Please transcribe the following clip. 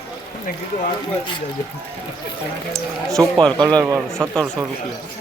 Super કલરવાળું 1700 રૂપિયા.